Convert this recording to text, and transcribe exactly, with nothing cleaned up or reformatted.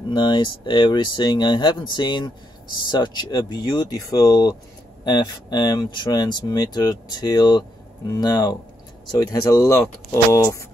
Nice everything. I haven't seen such a beautiful F M transmitter till now. So it has a lot of